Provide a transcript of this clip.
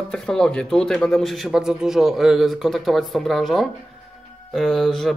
Technologię. Tutaj będę musiał się bardzo dużo kontaktować z tą branżą,